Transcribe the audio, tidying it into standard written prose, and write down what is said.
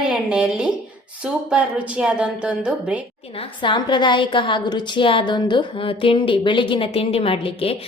ಎಣ್ಣೆಯಲ್ಲಿ ಸೂಪರ್ ರುಚಿಯಾದಂಥೊಂದು ಬ್ರೇಕಿನ ಸಾಂಪ್ರದಾಯಿಕ ಹಾಗೂ ರುಚಿಯಾದೊಂದು ತಿಂಡಿ, ಬೆಳಗಿನ ತಿಂಡಿ ಮಾಡಲಿಕ್ಕೆ.